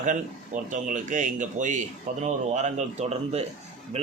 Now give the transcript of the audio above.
மகன் ஒருத்தவங்களுக்கு இங்கே போய் 11 வாரங்கள் தொடர்ந்து.